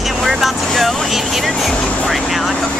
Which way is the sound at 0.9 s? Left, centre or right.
Centre.